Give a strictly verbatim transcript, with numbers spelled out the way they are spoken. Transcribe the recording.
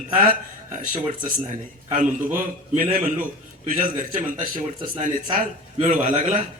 म्हणतात शेवटचं स्नान आहे. काळ म्हणतो, बघ, मी नाही म्हणलो, तुझ्याच घरचे म्हणतात शेवटचं स्नान आहे, चाल, वेळ व्हायला लागला.